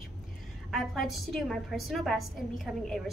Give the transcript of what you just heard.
I pledge to do my personal best in becoming a